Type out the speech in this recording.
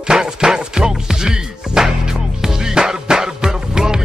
Coast G. West Coast G. Got a better flown.